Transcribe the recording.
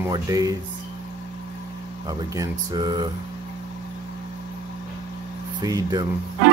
More days, I begin to feed them.